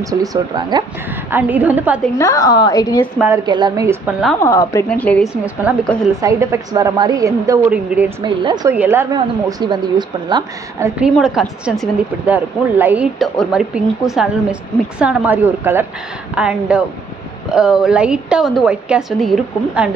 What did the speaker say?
சொல்லி சொல்கிறாங்க. அண்ட் இது வந்து பார்த்திங்கன்னா 18 இயர்ஸ் மேலே இருக்க எல்லாருமே யூஸ் பண்ணலாம். ப்ரெக்னென்ட் லேடிஸும் யூஸ் பண்ணலாம். Because இதில் சைட் எஃபெக்ட்ஸ் வர மாதிரி எந்த ஒரு இன்க்ரீடியன்ஸுமே இல்லை. ஸோ எல்லாருமே வந்து மோஸ்ட்லி வந்து யூஸ் பண்ணலாம். அந்த க்ரீமோட கன்சிஸ்டன்சி வந்து இப்படி தான் இருக்கும். லைட் ஒரு மாதிரி பிங்க்கும் சாண்டலும் மிக்ஸ் ஆன மாதிரி ஒரு கலர். அண்ட் லைட்டாக வந்து ஒயிட் கேஸ்ட் வந்து இருக்கும். அண்ட்.